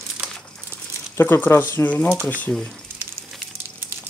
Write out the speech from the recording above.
Такой красочный журнал красивый.